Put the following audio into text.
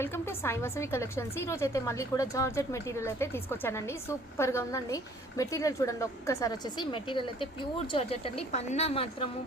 Welcome to Sai Vasavi collections. ఈ రోజు అయితే మళ్ళీ కూడా జార్జెట్ మెటీరియల్ అయితే తీసుకొచ్చానండి. సూపర్గా ఉందండి మెటీరియల్. చూడండి ఒక్కసారి వచ్చేసి మెటీరియల్ అయితే ప్యూర్ జార్జెట్ అండి. పన్నా మాత్రము.